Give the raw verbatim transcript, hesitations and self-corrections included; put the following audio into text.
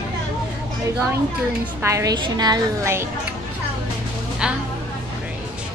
We're going to Inspirational Lake. Ah, great.